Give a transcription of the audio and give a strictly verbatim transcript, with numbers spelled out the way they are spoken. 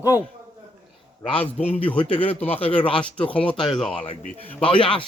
কও। রাজবন্দি হইতে গেলে তোমাকে আগে রাষ্ট্র ক্ষমতায় যাওয়া লাগবে, বা ওই।